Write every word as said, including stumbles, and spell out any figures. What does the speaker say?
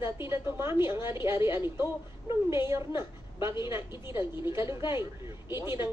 Na tila dumami ang ari-arian nito nung mayor na, bagay na itinanggi ni Calugay. Itinanggi.